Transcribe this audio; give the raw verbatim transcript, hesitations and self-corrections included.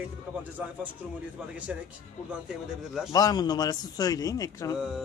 Tipi Kapalı Ceza İnfaz Kurumu ile irtibata geçerek buradan temin edebilirler. Var mı numarası, söyleyin ekran. Ee,